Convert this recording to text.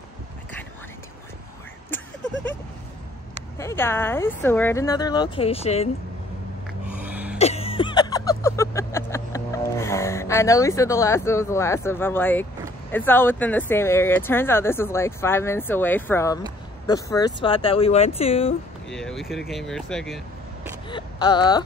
I kind of want to do one more. Hey guys, so we're at another location. I know we said the last one was the last one, but I'm like, it's all within the same area. It turns out this is like 5 minutes away from the first spot that we went to. Yeah, we could have came here second.